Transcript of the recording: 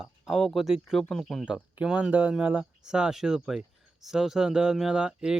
आवक होती 54 क्विंटल. किमान दर मिळाला 600 रुपये. सर्वसाधारण दर मिळाला.